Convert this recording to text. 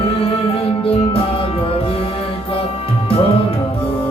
막으리까 어느.